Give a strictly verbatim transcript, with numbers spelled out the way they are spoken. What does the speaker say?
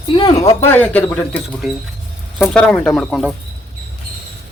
ಇನ್ನೇನು ಒಬ್ಬ ಗೆದ್ಬಿಟ್ಟು ತೀರ್ಸ್ಬಿಟ್ಟು ಸಂಸಾರ ಮೇಂಟೈನ್ ಮಾಡ್ಕೊಂಡು.